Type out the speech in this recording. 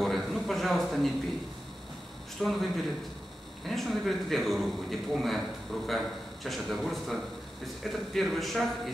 Ну, пожалуйста, не пей. Что он выберет? Конечно, он выберет левую руку, где полная рука, чаша довольства. То есть этот первый шаг.